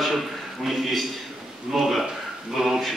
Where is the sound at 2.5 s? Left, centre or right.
Centre.